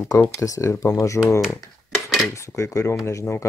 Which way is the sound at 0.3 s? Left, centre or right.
Left.